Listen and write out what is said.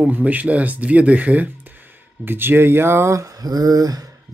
Myślę, z dwie dychy, gdzie ja.